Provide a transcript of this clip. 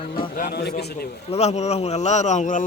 আল্লাহ রহম করো, রহম করো, আল্লাহ রহম করো।